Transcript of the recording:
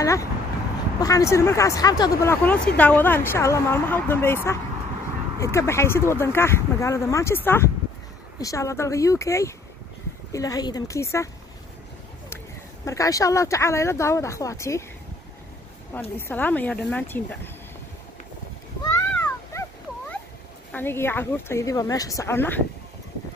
Waxaan isiri marka asxaabtaada balaa kula sii daawadaan, insha Allah, maalmaha u dambeysa eed ka baxaysid wadanka magaalada Manchester, insha Allah, dalka UK, Ilaahay idamkiisa. Marka insha Allahu tacaala ila daawada, akhwaatii. Waan idin salaamayaa dhammaantiinba. Aniga iyo carruurtaydiiba meesha soconna.